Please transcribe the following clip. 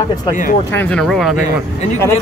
It's like 4 times in a row, and I'm going, and you can get